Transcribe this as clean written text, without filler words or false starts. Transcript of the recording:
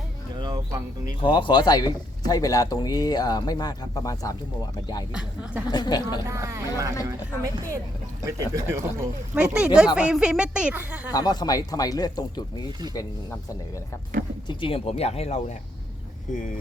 เดี๋ยวเราฟังตรงนี้ ขอใส่ใช้เวลาตรงนี้ไม่มากครับประมาณ 3 ชั่วโมงอะบรรยายนิดเดียว ไม่มากใช่ไหม หนูไม่ติด ไม่ติดด้วยโอ้โห ไม่ติดด้วยฟิล์มฟิล์มไม่ติด ถามว่าทำไมเลือกตรงจุดนี้ที่เป็นนำเสนอนะครับ จริงๆผมอยากให้เราเนี่ย คือ